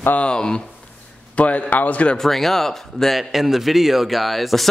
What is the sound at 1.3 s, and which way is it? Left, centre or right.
Speech, left.